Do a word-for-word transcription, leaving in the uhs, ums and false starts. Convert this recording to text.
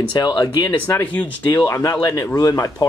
Tell. Again, it's not a huge deal. I'm not letting it ruin my party.